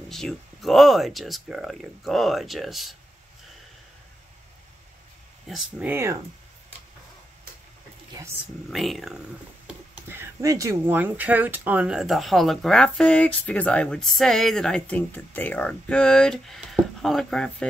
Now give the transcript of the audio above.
You gorgeous girl. You're gorgeous. Yes, ma'am. Yes, ma'am. I'm going to do one coat on the holographics because I would say that I think that they are good. Holographics.